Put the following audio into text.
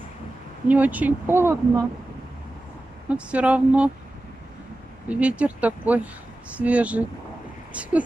Не очень холодно, но все равно ветер такой свежий.